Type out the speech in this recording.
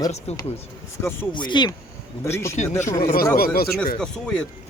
Мер спілкується. Скасовує З ким? рішення Спокійно, нічого, вас Держреєстрації, це не чекає. скасовує.